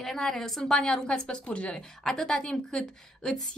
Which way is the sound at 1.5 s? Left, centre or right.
Left.